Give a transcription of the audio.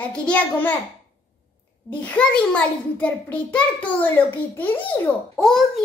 La quería comer. Deja de malinterpretar todo lo que te digo. Odio.